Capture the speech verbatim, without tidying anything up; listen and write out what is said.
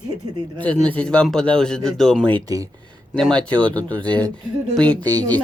Це значить, вам пора вже додому йти. Нема чого тут уже пити і.